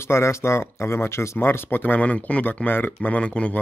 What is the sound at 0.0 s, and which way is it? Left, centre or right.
Speech, left.